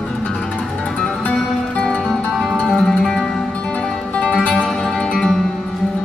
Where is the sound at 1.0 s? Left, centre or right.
Left.